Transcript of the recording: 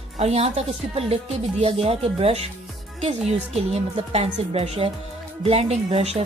और यहाँ तक इसके ऊपर लिख के भी दिया गया है कि ब्रश किस यूज़ के लिए, मतलब पेंसिल ब्रश है, ब्लेंडिंग ब्रश है।